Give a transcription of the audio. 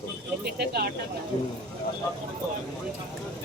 పెద్ద ఘాట్.